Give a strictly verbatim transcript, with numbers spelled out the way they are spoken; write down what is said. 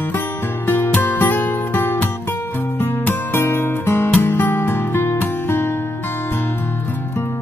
(no speech)